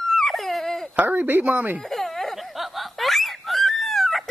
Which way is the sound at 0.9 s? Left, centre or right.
Right.